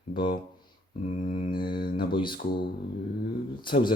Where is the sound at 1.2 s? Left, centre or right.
Left.